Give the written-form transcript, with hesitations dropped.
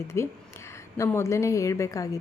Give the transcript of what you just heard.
ಇದ್ವಿ. ನಾವು ಮೊದಲೇ ಹೇಳಬೇಕಾಗಿತ್ತು.